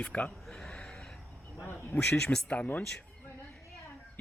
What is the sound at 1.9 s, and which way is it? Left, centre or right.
Speech, centre.